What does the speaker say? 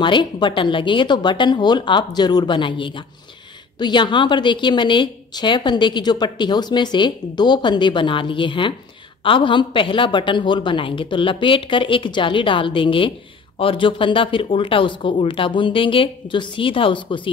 हमारे बटन लगेंगे, तो बटन होल आप ज़रूर बनाइएगा। तो यहाँ पर देखिए मैंने 6 फंदे की जो पट्टी है उसमें से 2 फंदे बना लिए हैं। अब हम पहला बटन होल बनाएंगे, तो लपेट कर एक जाली डाल देंगे और जो फंदा फिर उल्टा उसको उल्टा बुन देंगे, जो सीधा उसको सीधा।